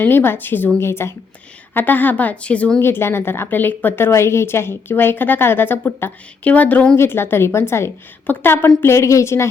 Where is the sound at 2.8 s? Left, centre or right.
Left.